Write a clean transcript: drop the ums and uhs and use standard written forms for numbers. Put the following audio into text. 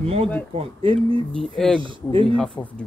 Not the pond. Any The egg will be half of the.